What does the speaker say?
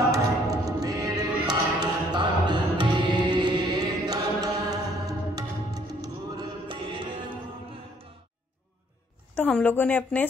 तो हम लोगों ने अपने